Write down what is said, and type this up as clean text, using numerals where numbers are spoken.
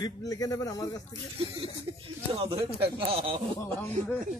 লিখে নেবেন আমার কাছ থেকে।